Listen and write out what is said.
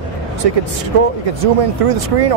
So you could scroll, you could zoom in through the screen.